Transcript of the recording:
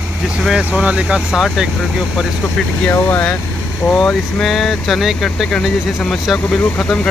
जिसमें सोनालिका 60 ट्रैक्टर के ऊपर इसको फिट किया हुआ है और इसमें चने इकट्ठे करने जैसी समस्या को बिल्कुल ख़त्म कर।